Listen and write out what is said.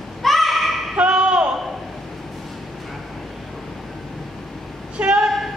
โท ชุด